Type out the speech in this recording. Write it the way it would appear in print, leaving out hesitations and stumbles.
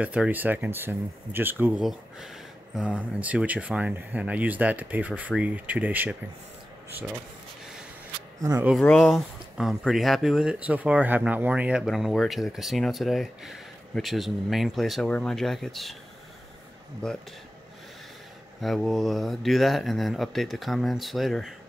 30 seconds and just Google and see what you find. And I use that to pay for free 2-day shipping. So I don't know, overall, I'm pretty happy with it so far. I have not worn it yet, but I'm gonna wear it to the casino today, which is the main place I wear my jackets. But I will do that and then update the comments later.